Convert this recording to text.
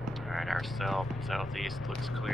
Alright, our southeast looks clear.